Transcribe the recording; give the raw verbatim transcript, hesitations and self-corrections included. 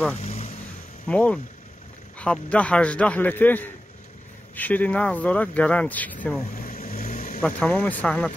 Мол ҳабдаҳ ҳаждаҳ литр шири нағз дорад, гарантиш китимо ба тамоми саҳна.